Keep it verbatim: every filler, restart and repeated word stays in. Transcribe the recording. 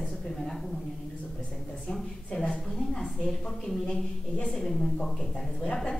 Su primera comunión y su presentación, se las pueden hacer porque miren, ella se ve muy coqueta. Les voy a platicar.